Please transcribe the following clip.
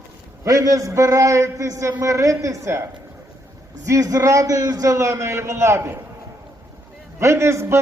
Ви не збираєтеся миритися зі зрадою зеленої влади. Ви не збираєтеся.